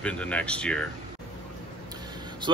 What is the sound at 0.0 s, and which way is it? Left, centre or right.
Speech, centre.